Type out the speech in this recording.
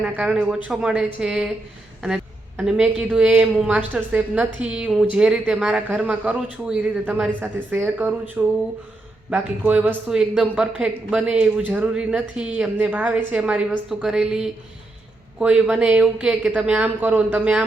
એના કારણે ઓછો મળે છે. અને મેં કીધું એમ હું માસ્ટર શેફ નથી, હું જે રીતે મારા ઘરમાં કરું છું એ રીતે તમારી સાથે શેર કરું છું. બાકી કોઈ વસ્તુ એકદમ પરફેક્ટ બને એવું જરૂરી નથી. અમને ભાવે છે અમારી વસ્તુ કરેલી. કોઈ મને એવું કહે કે તમે આમ કરો ને તમે આમ.